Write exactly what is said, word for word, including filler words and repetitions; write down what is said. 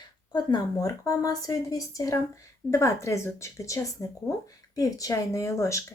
Одна морква масою двісті грам, два-три зубчики часнику, пів чайної ложки.